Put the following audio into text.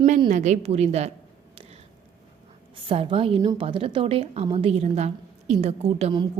மென்னகை புரிந்தார். சர்வா இன்னும் பதட்டத்தோடே அமர்ந்து இருந்தான். இந்த கூட்டமும்.